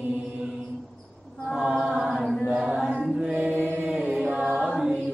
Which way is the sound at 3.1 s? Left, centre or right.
Centre.